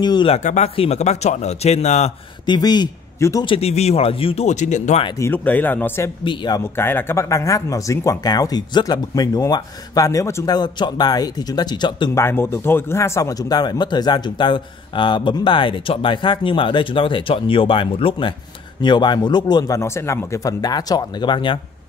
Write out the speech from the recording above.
Như là các bác khi mà các bác chọn ở trên TV, YouTube trên TV hoặc là YouTube ở trên điện thoại thì lúc đấy là nó sẽ bị một cái là các bác đang hát mà dính quảng cáo thì rất là bực mình, đúng không ạ? Và nếu mà chúng ta chọn bài ấy, thì chúng ta chỉ chọn từng bài một được thôi, cứ hát xong là chúng ta lại mất thời gian chúng ta bấm bài để chọn bài khác. Nhưng mà ở đây chúng ta có thể chọn nhiều bài một lúc này, nhiều bài một lúc luôn, và nó sẽ nằm ở cái phần đã chọn này các bác nhá.